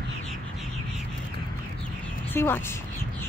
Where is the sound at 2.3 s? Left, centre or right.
Centre.